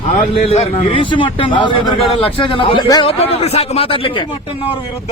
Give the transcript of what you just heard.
ಆಗ್ಲೇ ಗಿರೀಶ್ ಮಟ್ಟಣ್ಣವರ ಎದುರುಗಡೆ ಲಕ್ಷ ಜನ ಒಬ್ಬೊಬ್ಬರು ಸಾಕು ಮಾತಾಡ್ಲಿಕ್ಕೆ. ಮಟ್ಟಣ್ಣವರ ವಿರುದ್ಧ.